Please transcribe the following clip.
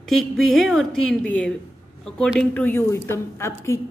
Thick भी है और थिन भी है, according to you, तो आपकी।